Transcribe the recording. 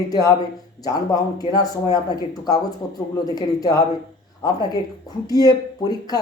নিতে হবে। যানবাহন কেনার সময় আপনাকে একটু কাগজপত্রগুলো দেখে নিতে হবে। আপনাকে খুঁটিয়ে পরীক্ষা।